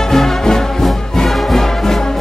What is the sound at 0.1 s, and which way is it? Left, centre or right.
Music, centre.